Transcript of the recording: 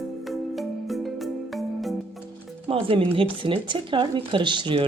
Malzemenin hepsini tekrar bir karıştırıyorum.